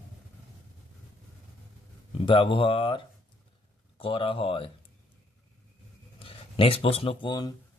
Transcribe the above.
ব্যবহার করা হয়। নেক্সট প্রশ্ন, কোন